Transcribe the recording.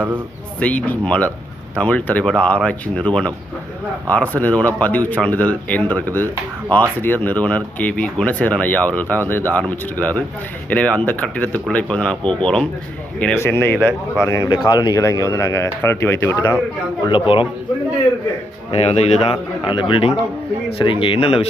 செய்தி மலர் தமிழ் திரைப்பட ஆராய்ச்சி நிறுவனம் அரசு நிறுவன பதிவு சான்றிதழ் எண் இருக்குது. ஆசிரியர் நிறுவனர் KV Gunasekaran ஐயா அவர்கள் தான் வந்து இதை ஆரம்பிச்சிருக்கிறாரு. எனவே அந்த கட்டிடத்துக்குள்ளே இப்போ வந்து நாங்கள் போக போகிறோம். எனவே சென்னையில் பாருங்கள், எங்களுடைய காலனிகளை இங்கே வந்து நாங்கள் கழட்டி வைத்து விட்டு தான் உள்ளே போகிறோம். எனவே வந்து இதுதான் அந்த பில்டிங். சரி, இங்கே என்னென்ன